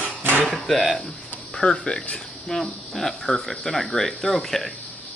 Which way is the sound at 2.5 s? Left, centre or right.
Centre.